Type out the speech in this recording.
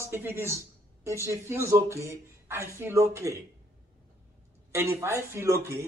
If she feels okay, I feel okay. And if I feel okay,